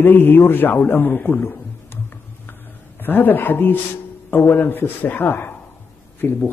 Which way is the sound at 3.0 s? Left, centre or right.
Left.